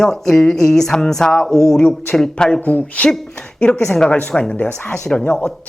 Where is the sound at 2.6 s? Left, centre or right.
Left.